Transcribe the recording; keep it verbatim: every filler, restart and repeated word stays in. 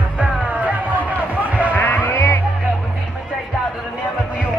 อันนี้ เกิดบนดินไม่ใช่ดาวแต่ตอนเนี้ยมันก็อยู่